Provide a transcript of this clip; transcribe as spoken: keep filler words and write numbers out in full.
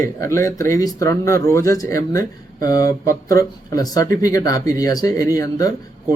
એટલે ત્રેવીસ ત્રણના રોજ જ એમને અ, પત્ર એટલે સર્ટિફિકેટ આપી રહ્યા છે. એની અંદર.